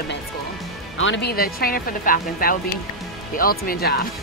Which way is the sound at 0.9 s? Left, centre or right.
Left.